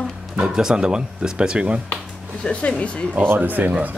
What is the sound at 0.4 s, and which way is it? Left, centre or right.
Speech, centre.